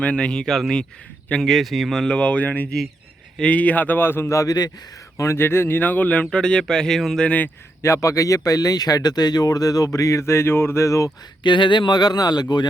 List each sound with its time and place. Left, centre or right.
0.0 s speech: centre; by 4.4 s left
4.4 s speech: left
5.1 s speech: left; by 7.3 s centre
7.3 s speech: left
7.8 s speech: left
11.4 s speech: left